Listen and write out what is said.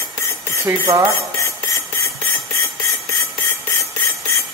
The 2 bar.